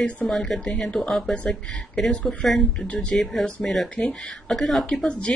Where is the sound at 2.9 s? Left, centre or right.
Centre.